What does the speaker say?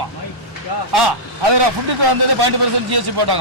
அதுக்கு ஃபுட்டுக்கு வந்து 12% ஜிஎஸ்டி போட்டாங்க.